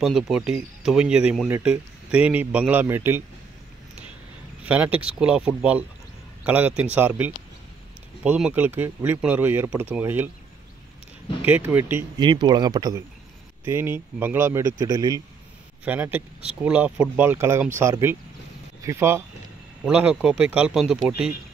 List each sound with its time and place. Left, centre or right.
0.0 s speech: centre
4.6 s speech: centre
11.4 s speech: centre